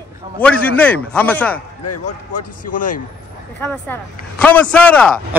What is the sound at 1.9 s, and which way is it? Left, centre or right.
Speech, left.